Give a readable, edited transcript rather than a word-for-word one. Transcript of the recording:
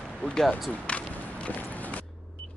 We got to.